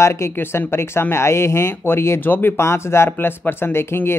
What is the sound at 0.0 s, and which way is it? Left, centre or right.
Speech, left.